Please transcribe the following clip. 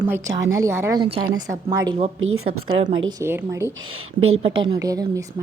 My channel. ಯಾರ್ಯಾರು ನನ್ನ channel sub ಮಾಡಿಲ್ವೋ, please subscribe ಮಾಡಿ, ಶೇರ್ ಮಾಡಿ, ಬೆಲ್ ಬಟನ್ ಹೊಡೆಯೋದು ಮಿಸ್ ಮಾಡಿ.